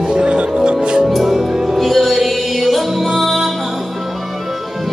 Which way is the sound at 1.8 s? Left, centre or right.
Centre.